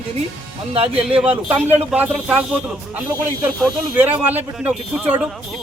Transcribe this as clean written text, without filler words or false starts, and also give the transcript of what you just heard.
తిని మందాగి వెళ్ళేవాళ్ళు. తమిళలు బాసలు తాగుబోతులు, అందులో కూడా ఇద్దరు ఫోటోలు వేరే వాళ్ళే పెట్టిన సిగ్గుచోడు.